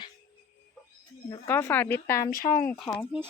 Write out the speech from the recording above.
แล้วก็ฝากติดตามช่องของพี่